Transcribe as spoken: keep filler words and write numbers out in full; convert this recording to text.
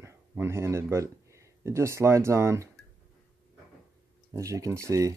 one-handed, but it just slides on, as you can see.